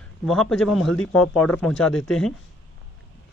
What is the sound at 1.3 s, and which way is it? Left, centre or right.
Speech, centre.